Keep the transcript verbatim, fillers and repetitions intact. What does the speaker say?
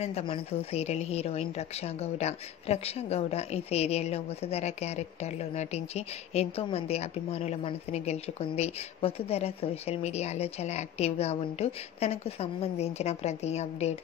మనసు serial heroine రక్షా గౌడ. రక్షా గౌడ ఈ సీరియల్లో వసుధర క్యారెక్టర్లో నటించి ఎంతోమంది అభిమానుల మనసుని గెలుచుకుంది. వసుధర సోషల్ మీడియాలో చాలా యాక్టివ్గా ఉంటూ తనకు సంబంధించిన ప్రతి అప్డేట్స్.